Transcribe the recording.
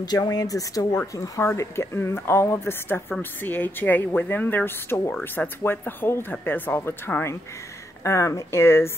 Joann's is still working hard at getting all of the stuff from CHA within their stores. That's what the holdup is all the time, is